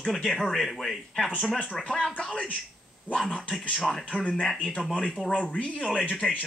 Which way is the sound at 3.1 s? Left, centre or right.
Left.